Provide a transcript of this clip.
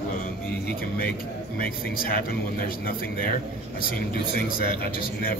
He can make things happen when there's nothing there. I've seen him do things that I just never.